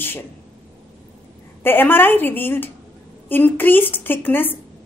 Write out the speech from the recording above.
The MRI revealed increased thickness